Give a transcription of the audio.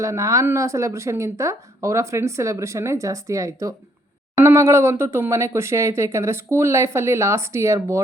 ನಾನು ಸೆಲೆಬ್ರೇಷನ್ಗಿಂತ ಅವರ ಫ್ರೆಂಡ್ಸ್ ಸೆಲೆಬ್ರೇಷನ್ನೇ ಜಾಸ್ತಿ ಆಯಿತು. ನನ್ನ ಮಗಳಿಗಂತೂ ತುಂಬಾ ಖುಷಿ ಆಯಿತು, ಏಕೆಂದರೆ ಸ್ಕೂಲ್ ಲೈಫಲ್ಲಿ ಲಾಸ್ಟ್ ಇಯರ್.